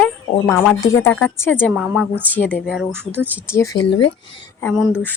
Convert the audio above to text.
ওর মামার দিকে তাকাচ্ছে যে মামা গুছিয়ে দেবে, আর ও শুধু চিটিয়ে ফেলবে, এমন দুষ্ট।